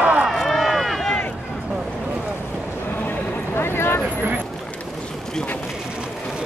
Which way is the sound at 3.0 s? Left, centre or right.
Left.